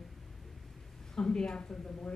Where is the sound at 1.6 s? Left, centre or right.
Left.